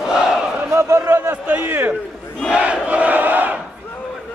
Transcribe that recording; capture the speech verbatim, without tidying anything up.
Самооборона стоїть!